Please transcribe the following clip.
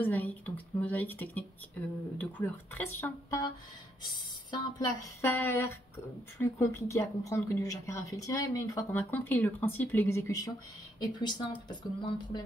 Mosaïque, donc mosaïque technique de couleur très sympa, simple à faire, plus compliqué à comprendre que du jacquard à fil tiré, mais une fois qu'on a compris le principe, l'exécution est plus simple parce que moins de problèmes.